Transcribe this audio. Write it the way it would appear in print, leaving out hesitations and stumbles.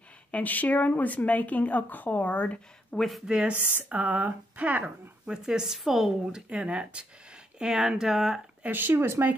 And Sharon was making a card with this pattern, with this fold in it. And as she was making